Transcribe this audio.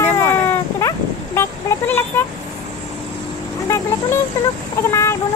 কিবা ব্যাগ বলে তুলি লাগছে, ব্যাগ বলে তুলি তুলুক। এই যে মার বোন।